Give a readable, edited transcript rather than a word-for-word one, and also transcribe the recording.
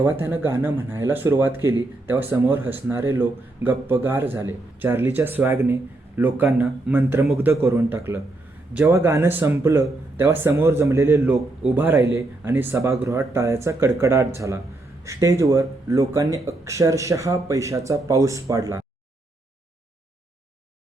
जेव्हा त्यानं गाणं म्हणायला सुरुवात केली, तेव्हा समोर हसणारे लोक गप्पगार झाले. चार्लीच्या स्वॅगने लोकांना मंत्रमुग्ध करून टाकलं. जेव्हा गाणं संपलं, तेव्हा समोर जमलेले लोक उभा राहिले आणि सभागृहात टाळ्याचा कडकडाट झाला. स्टेजवर लोकांनी अक्षरशः पैशाचा पाऊस पाडला.